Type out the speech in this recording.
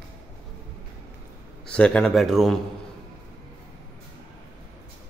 Second bedroom.